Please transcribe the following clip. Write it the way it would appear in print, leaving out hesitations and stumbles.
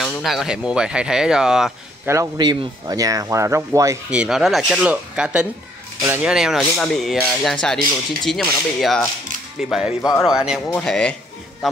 Chúng ta có thể mua về thay thế cho cái lốc rim ở nhà hoặc là Rockaway, nhìn nó rất là chất lượng, cá tính. Hoặc là những anh em nào chúng ta bị đang xài đi lùn 99 nhưng mà nó bị bể, bị vỡ rồi, anh em cũng có thể.